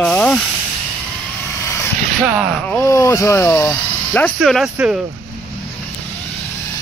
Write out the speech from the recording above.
자, 오, 좋아요. Last, last.